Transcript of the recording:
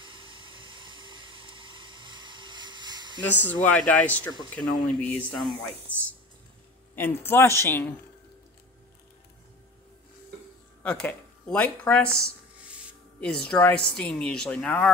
This is why die stripper can only be used on whites. And flushing, okay, light press is dry steam usually. Now